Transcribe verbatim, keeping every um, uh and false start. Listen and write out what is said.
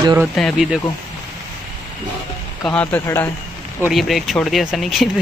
ज़रूरत है। अभी देखो कहाँ पे खड़ा है और ये ब्रेक छोड़ दिया, ऐसा नहीं कि।